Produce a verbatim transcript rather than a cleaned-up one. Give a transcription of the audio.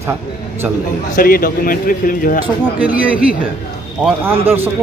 चल रही है। सर, ये डॉक्यूमेंट्री फिल्म जो है दर्शकों के लिए ही है और आम दर्शकों।